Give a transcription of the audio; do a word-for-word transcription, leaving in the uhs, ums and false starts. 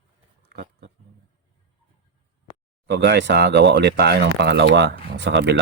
Cut, cut muna. Ito guys, ha, gawa ulit tayo ng pangalawa sa kabila.